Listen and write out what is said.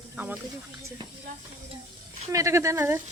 আমাদেরকে মেয়েটাকে দে না রে।